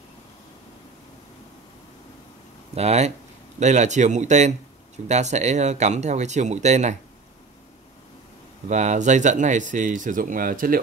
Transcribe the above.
Đấy, đây là chiều mũi tên. Chúng ta sẽ cắm theo cái chiều mũi tên này. Và dây dẫn này thì sử dụng chất liệu.